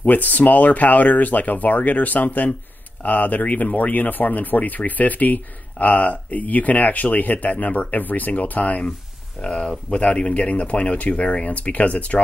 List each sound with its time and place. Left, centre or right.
0.0 s speech: left
9.4 s speech: centre